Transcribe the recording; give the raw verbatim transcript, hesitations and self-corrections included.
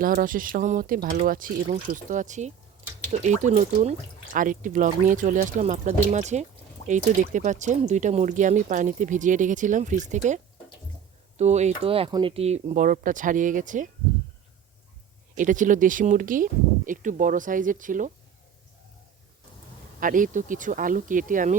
আল্লাহর অশেষ রহমতে ভালো আছি এবং সুস্থ আছি। তো এই তো নতুন আরেকটি ব্লগ নিয়ে চলে আসলাম আপনাদের মাঝে। এই তো দেখতে পাচ্ছেন দুইটা মুরগি আমি পানিতে ভিজিয়ে রেখেছিলাম ফ্রিজ থেকে। তো এই তো এখন এটি বরফটা ছাড়িয়ে গেছে। এটা ছিল দেশি মুরগি, একটু বড় সাইজের ছিল। আর এই তো কিছু আলু কেটে আমি।